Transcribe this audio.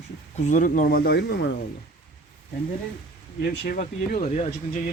Kuzuları normalde ayırmıyor mu analarla? Kendileri şey vakti geliyorlar ya, acıkınca.